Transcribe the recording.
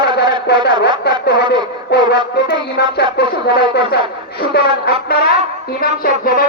জানেন কয়টা রড কাটতে হবে, ওই রড কেটে ইমাম সাহেব পশু জবাই করছেন। সুতরাং আপনারা ইমাম সাহেব জবাই।